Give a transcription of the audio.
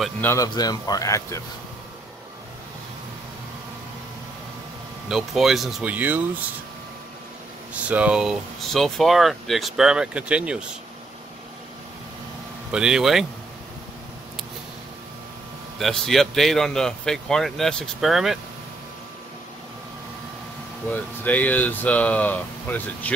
But none of them are active. No poisons were used. So far, the experiment continues. But anyway, that's the update on the fake hornet nest experiment. Well, today is, what is it,